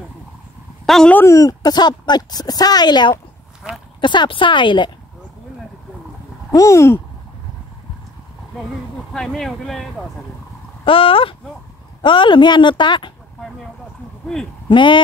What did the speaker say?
ตั้งรุ่นกระสอบทรายแล้ว กระสอบทรายแหละ ละเมียนเนอะตะ แม่